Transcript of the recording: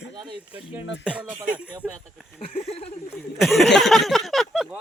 ಇದು ಕಟ್ಕೊಂಡು ಹತ್ತಾರಲ್ಲ ಬಲ, ಟೇಪ ಯಾತ ಕಟ್ಕೊಂಡು.